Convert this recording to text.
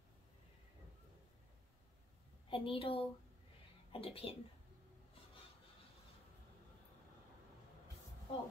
A needle and a pin. Oh.